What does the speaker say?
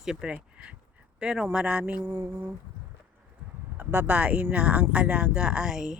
Siyempre. Pero maraming babae na ang alaga ay.